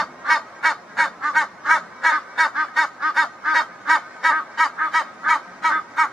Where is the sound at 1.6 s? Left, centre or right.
Centre.